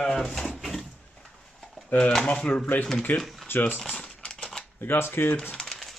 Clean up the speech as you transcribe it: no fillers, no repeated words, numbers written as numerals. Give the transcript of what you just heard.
A muffler replacement kit, just a gasket,